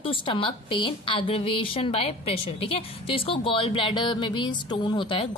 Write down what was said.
To stomach pain, aggravation by pressure, ठीक है। तो इसको गॉल ब्लैडर में भी स्टोन होता है।